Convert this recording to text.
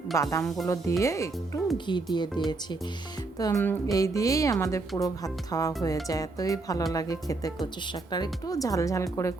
বাদামগুলো দিয়ে একটু ঘি দিয়ে দিয়েছি। তো এই দিয়েই আমাদের পুরো ভাত খাওয়া হয়ে যায়। এতই ভালো লাগে খেতে কচুর শাকটা, আর একটু ঝাল ঝাল করে।